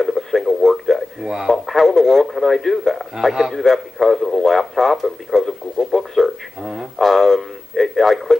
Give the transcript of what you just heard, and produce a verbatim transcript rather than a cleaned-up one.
Of a single workday. Wow. Well, how in the world can I do that? Uh-huh. I can do that because of the laptop and because of Google Book Search. Uh-huh. Um, it, I could.